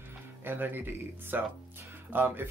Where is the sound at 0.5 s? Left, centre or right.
Right.